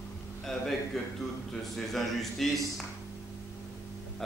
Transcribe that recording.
Avec toutes ces injustices,